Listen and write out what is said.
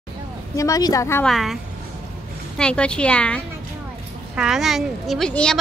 你要不要去找他玩？那你过去啊。好，那你要不要？